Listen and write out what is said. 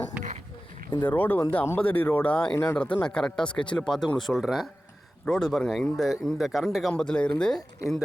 இந்த ரோடு வந்து 50 அடி ரோடாக என்னன்றதை நான் கரெக்டாக ஸ்கெட்சில் பார்த்து உங்களுக்கு சொல்கிறேன். ரோடு பாருங்கள், இந்த கரண்ட்டு கம்பத்தில் இருந்து இந்த